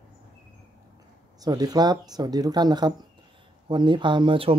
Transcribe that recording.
สวัสดีครับ สวัสดีทุกท่านนะครับ วันนี้พามาชม